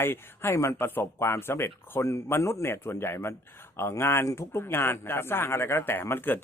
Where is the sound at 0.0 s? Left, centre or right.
Left.